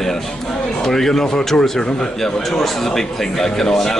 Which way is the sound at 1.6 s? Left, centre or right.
Left.